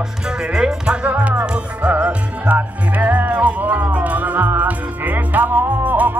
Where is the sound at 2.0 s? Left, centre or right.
Right.